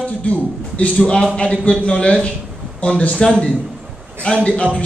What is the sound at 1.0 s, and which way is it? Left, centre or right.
A man's voice, centre.